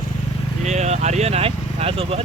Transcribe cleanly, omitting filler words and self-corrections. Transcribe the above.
हे आर्यन आहे माझ्यासोबत.